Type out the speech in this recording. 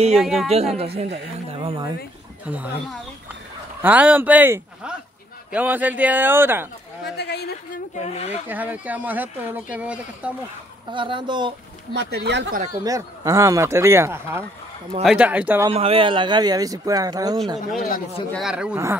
Yo creo que anda haciendo ahí, anda, vamos a ver. Vamos a ver. Ah, don Pey. ¿Qué vamos a hacer el día de ahora? ¿Cuántas gallinas tenemos que agarrar? Pues hay que saber qué vamos a hacer, pero yo lo que veo es que estamos agarrando material para comer. Ajá, material. Ajá. Ahí está, vamos a ver a la Gaby, a ver si puede agarrar una. La misión que agarre una. Ajá.